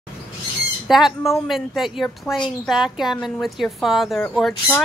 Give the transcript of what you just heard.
That moment that you're playing backgammon with your father or trying